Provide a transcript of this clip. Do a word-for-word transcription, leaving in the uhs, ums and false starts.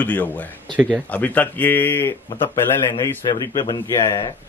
दिया हुआ है। ठीक है। अभी तक ये मतलब पहला लहंगा इस फैब्रिक पे बन के आया है।